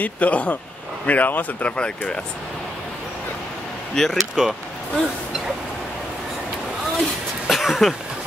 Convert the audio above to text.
Bonito. Mira, vamos a entrar para que veas. Y es rico. Ay.